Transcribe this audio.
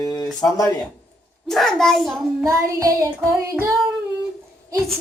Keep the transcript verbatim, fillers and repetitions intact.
Sandalye. Sandalye. Sandalyeye koydum.